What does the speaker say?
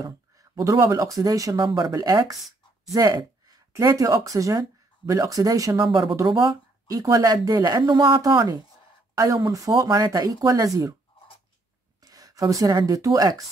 بضربها بال oxidation number بال X زائد 3 أكسجين بال oxidation number بضربها equal لقد إيه؟ لأنه ما أعطاني ايون من فوق معناتها equal ل zero. فبصير عندي 2x.